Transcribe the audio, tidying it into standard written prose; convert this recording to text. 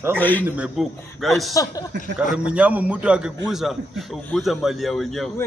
Sasa hii nimebook guys. Karimunyamu mtu akigusa ugusa mali ya wenyewe.